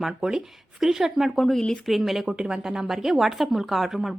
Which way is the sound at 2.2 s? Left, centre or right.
Centre.